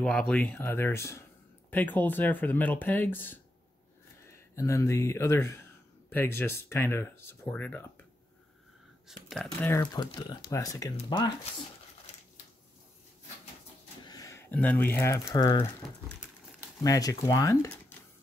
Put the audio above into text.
Wobbly. There's peg holes there for the metal pegs. And then the other pegs just kind of support it up. Set that there, put the plastic in the box. And then we have her magic wand.